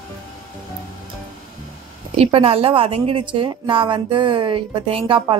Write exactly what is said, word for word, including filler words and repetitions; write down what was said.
இப்போ நல்லா வதங்கிடுச்சு. நான் வந்து இப்போ தேங்காய் பால்.